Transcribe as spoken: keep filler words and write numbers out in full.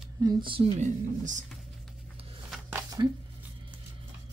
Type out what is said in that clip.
And Simmons. Okay.